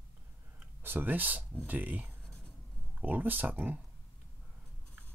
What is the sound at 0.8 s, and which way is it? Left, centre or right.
Speech, right.